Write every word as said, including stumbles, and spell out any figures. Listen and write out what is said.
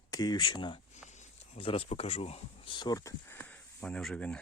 Київщина. Зараз покажу сорт. У мене вже він.